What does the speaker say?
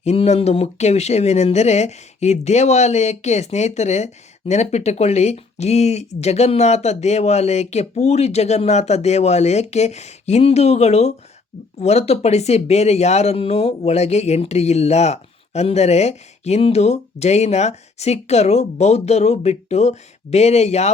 ಇನ್ನೊಂದು ಮುಖ್ಯ ವಿಷಯವೇನೆಂದರೆ, ಈ ದೇವಾಲಯಕ್ಕೆ ಸ್ನೇಹಿತರೆ ನೆನಪಿಟ್ಟುಕೊಳ್ಳಿ, ಈ ಜಗನ್ನಾಥ ದೇವಾಲಯಕ್ಕೆ, ಪೂರಿ ಜಗನ್ನಾಥ ದೇವಾಲಯಕ್ಕೆ ಹಿಂದೂಗಳು ಹೊರತುಪಡಿಸಿ ಬೇರೆ ಯಾರನ್ನೂ ಒಳಗೆ ಎಂಟ್ರಿ ಇಲ್ಲ. ಅಂದರೆ ಹಿಂದೂ, ಜೈನ, ಸಿಖ್ಖರು, ಬೌದ್ಧರು ಬಿಟ್ಟು ಬೇರೆ ಯಾವ.